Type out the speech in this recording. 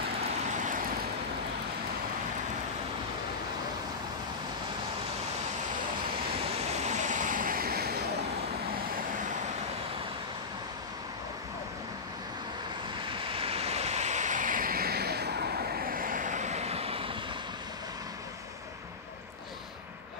(no speech)